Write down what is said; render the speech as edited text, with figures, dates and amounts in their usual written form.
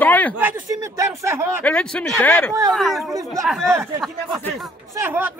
Vai do cemitério, serrote. Ele vem do cemitério. Serrote.